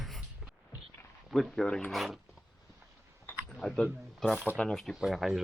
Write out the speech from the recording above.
Płytki oryginalne. Ale to trochę po taniości pojechali.